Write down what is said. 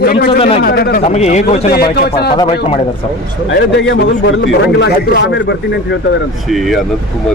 ನಮಗೆ ಏಕವಚನ ಪದ ಬಳಕೆ ಮಾಡಿದ್ದಾರೆ ಸರ್. ಅಯೋಧ್ಯೆಗೆ ಮೊದಲು ಬರಲು ಬರಂಗಿಲ್ಲ ಆಗಿದ್ರು, ಆಮೇಲೆ ಬರ್ತೀನಿ ಅಂತ ಹೇಳ್ತಾ ಇದಾರೆ. ಸಿ ಅನಂತಕುಮಾರ್.